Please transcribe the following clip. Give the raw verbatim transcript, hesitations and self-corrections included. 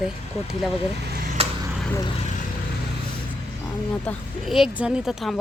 कोठीला वगैरे बघा. आणि आता एक जण इथं थांबा.